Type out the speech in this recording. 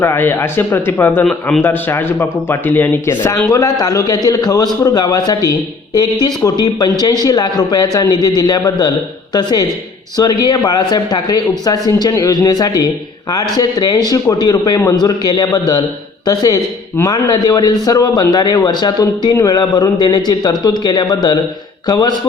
आहे, असे प्रतिपादन आमदार शहाजीबापू पाटील यांनी केले. सांगोला तालुक्यातील खवसपूर गावासाठी 31 कोटी 85 लाख रुपयाचा निधी दिल्याबद्दल तसेच स्वर्गीय बाळासाहेब ठाकरे उपसा सिंचन योजनेसाठी 883 कोटी रुपये मंजूर केल्याबद्दल तसेच मान नदीवरील सर्व बंधारे वर्षातून तीन वेळा भरून देण्याची तरतूद केल्याबद्दल खवसपूर.